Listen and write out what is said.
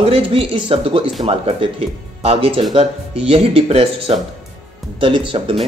अंग्रेज भी इस शब्द को इस्तेमाल करते थे। आगे चलकर यही डिप्रेस्ड शब्द दलित शब्द में।